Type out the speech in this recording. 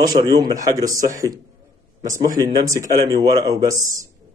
12 يوم من الحجر الصحي مسموح لي إن أمسك قلمي وورقة وبس.